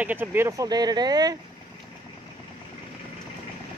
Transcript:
It's a beautiful day today.